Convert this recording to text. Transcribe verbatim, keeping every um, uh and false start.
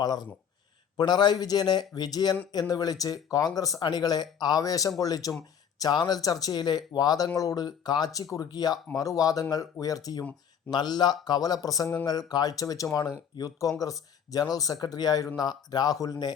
വളർന്നു. പിണറായി വിജയനെ വിജയൻ എന്ന് വിളിച്ച് കോൺഗ്രസ് അണികളെ ആവേശം കൊള്ളിച്ചും ചാനൽ ചർച്ചയിലെ വാദങ്ങളോട് കാച്ചിക്കുറുക്കിയ മറുവാദങ്ങൾ ഉയർത്തിയും നല്ല കവല പ്രസംഗങ്ങൾ കാഴ്ചവെച്ചുമാണ് യൂത്ത് കോൺഗ്രസ് ജനറൽ സെക്രട്ടറിയായിരുന്ന രാഹുലിനെ.